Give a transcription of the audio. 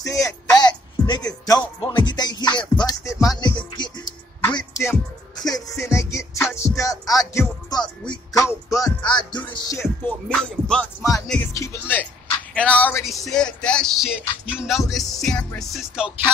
Said that niggas don't wanna get their head busted. My niggas get with them clips and they get touched up. I give a fuck, we go, but I do this shit for $1 million. My niggas keep it lit. And I already said that shit. You know this San Francisco.